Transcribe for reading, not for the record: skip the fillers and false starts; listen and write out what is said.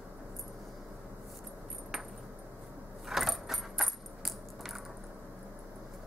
(no speech)